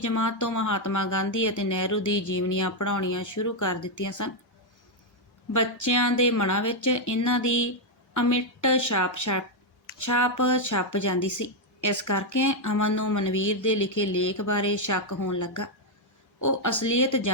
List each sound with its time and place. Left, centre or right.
0.0 s speech: left
5.5 s speech: left